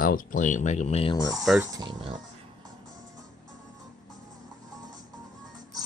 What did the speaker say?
I was playing Mega Man when it first came out.